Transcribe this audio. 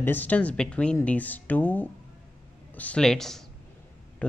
Distance between these two slits to